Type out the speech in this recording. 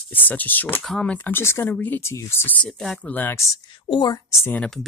It's such a short comic, I'm just going to read it to you. So sit back, relax, or stand up and